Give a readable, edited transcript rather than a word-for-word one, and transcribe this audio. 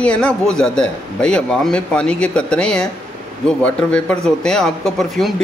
है ना वो ज़्यादा है। भाई हवा में पानी के कतरे हैं, जो वाटर वेपर्स होते हैं, आपका परफ्यूम।